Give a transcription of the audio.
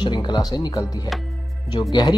श्रृंखला से निकलती है, जो गहरी।